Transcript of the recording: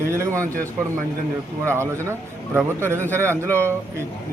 ఇండివిజువల్గా మనం చేసుకోవడం మంచిదని చెప్పి కూడా ఆలోచన ప్రభుత్వం. ఏదైనా సరే అందులో ఈ